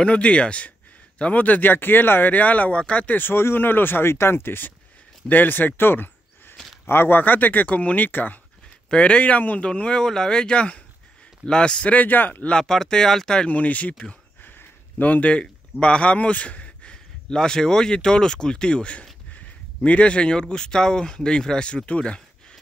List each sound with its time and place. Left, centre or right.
0.0 s speech: left
2.3 s speech: left
3.2 s speech: left
8.9 s speech: left
12.5 s speech: centre
13.5 s speech: left